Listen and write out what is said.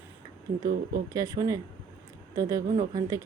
কিন্তু ও কি আর শোনে? তো দেখুন ওখান থেকে।